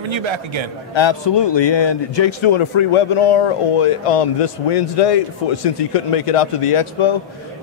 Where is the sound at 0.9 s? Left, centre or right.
Left.